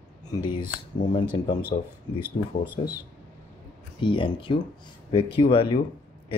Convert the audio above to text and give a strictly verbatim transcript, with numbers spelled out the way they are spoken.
these moments in terms of these two forces P and Q, where Q value